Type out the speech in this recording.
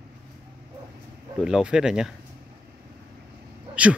Đuổi lâu phết rồi nhá.